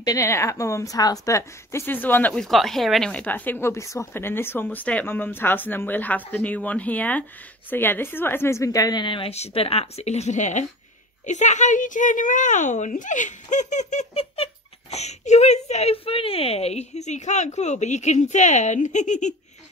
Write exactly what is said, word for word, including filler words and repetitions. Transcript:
Been in it at my mum's house, but this is the one that we've got here anyway. But I think we'll be swapping, and this one will stay at my mum's house, and then we'll have the new one here. So yeah, this is what Esme's been going in anyway. She's been absolutely loving it. Is that how you turn around? You are so funny. So you can't crawl, but you can turn.